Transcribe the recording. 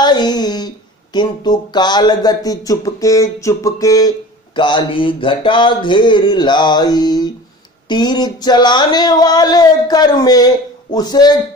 आई, किंतु काल गति चुपके चुपके काली घटा घेर लाई। तीर चलाने वाले कर में उसे।